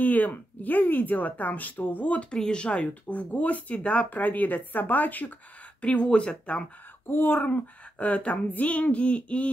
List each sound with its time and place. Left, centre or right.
0.0 s speech: left
2.3 s speech: left
5.8 s speech: left
7.1 s speech: left